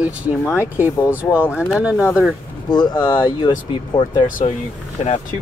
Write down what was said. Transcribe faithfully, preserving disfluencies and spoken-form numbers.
H D M I cable as well, and then another uh, U S B port there, so you can have two.